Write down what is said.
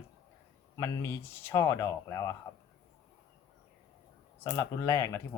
มันมีช่อดอกแล้วอะครับ สำหรับรุ่นแรกนะที่ผม